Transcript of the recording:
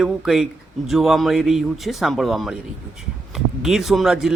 એવું કંઈક જોવા મળી રહ્યું છે, સાંભળવા મળી રહ્યું છે. ગીર સોમનાથ જિલ્લા.